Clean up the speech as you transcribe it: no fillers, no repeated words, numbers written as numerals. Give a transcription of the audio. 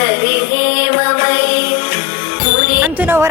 Antuna.